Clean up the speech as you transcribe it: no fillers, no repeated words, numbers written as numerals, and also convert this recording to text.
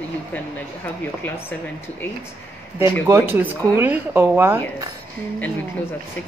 You can have your class 7 to 8. Then go to school or work. Yes. And we close at 6.